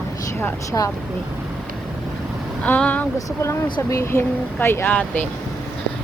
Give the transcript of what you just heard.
Shopee. Gusto ko lang sabihin kay ate.